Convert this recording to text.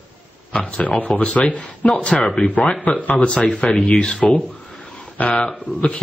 Turn it off, obviously. Not terribly bright, but I would say fairly useful. Looking